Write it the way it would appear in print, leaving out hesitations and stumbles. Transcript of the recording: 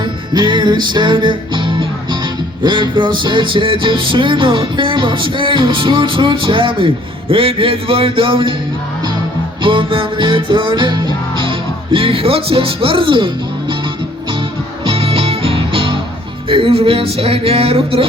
Nigdy się nie. Proszę cię, dziewczyno, nie masz się już uczuciami. Nie dzwoń do mnie, bo na mnie to nie. I chociaż bardzo już więcej nie rób.